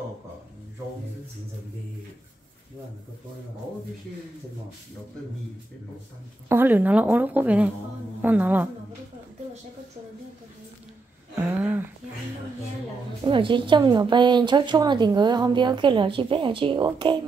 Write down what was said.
Ô lửa nó là ô lúc cũ về này, ô nó là. À. Nhưng mà chỉ trong nhiều bên cháu chung là thì người không biết cái là chỉ biết là chỉ ok.